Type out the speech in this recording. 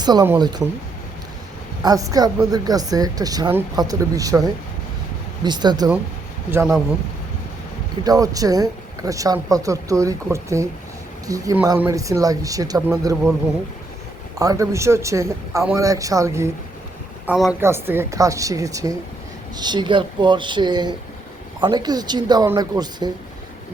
আসসালামু আলাইকুম। আজকে আপনাদের কাছে একটা শান পাথরের বিষয়ে বিস্তারিত জানাবো। এটা হচ্ছে একটা শান পাথর তৈরি করতে কি কি মাল মেডিসিন লাগে সেটা আপনাদের বলবো। আর একটা বিষয় হচ্ছে, আমার এক সার্গিত আমার কাছ থেকে কাজ শিখেছে। শেখার পর সে অনেক কিছু চিন্তা ভাবনা করছে।